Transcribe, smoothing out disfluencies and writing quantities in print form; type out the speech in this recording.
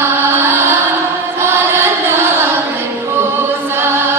ታላላቅ ቅዱሳን።